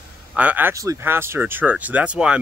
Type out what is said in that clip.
I actually pastor a church. That's why I'm